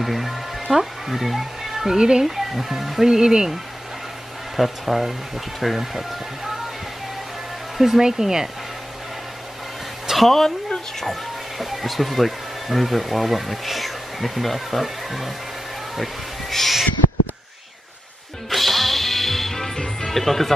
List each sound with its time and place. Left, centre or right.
0.0 s speech: centre
2.2 s speech: centre
3.1 s speech: centre
4.6 s speech: centre
7.7 s speech: centre
10.0 s a sound: centre
11.0 s speech: centre
18.5 s music: centre
20.1 s speech: centre